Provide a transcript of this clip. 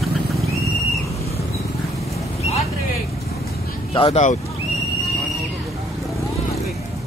Shout out.